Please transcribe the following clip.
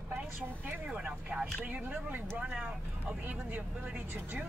Banks won't give you enough cash, so you literally run out of even the ability to do.